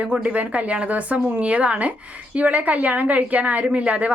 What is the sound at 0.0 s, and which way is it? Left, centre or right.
A woman's voice, right.